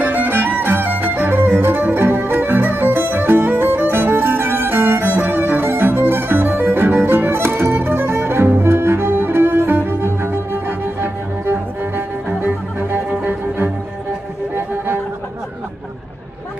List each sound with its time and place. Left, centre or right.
0.0 s music: right